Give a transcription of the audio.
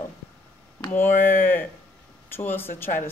More tools to try to